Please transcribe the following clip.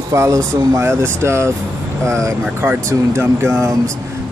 Follow some of my other stuff, my cartoon Dumb Gums.